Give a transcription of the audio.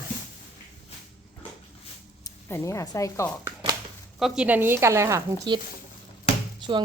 อันนี้ค่ะไส้กรอก ก็กินอันนี้กันเลยค่ะคุณคิด ช่วง